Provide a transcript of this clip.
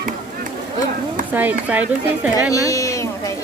ใส่ดูสิใส่ได้ไหม เองใส่